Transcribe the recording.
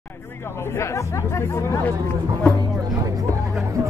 Here we go. Yes.